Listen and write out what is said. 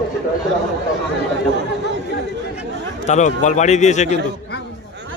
তারক বল বাড়িয়ে দিয়েছে কিন্তু।